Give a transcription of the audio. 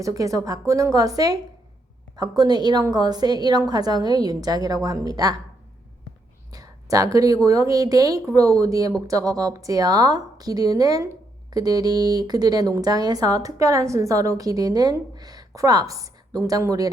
계속해서 바꾸는 이런 과정을 윤작이라고 합니다. 자, 그리고 여기 they grow 뒤에 목적어가 없지요. 기르는, 그들이 그들의 농장에서 특별한 순서로 기르는 crops, 농작물이.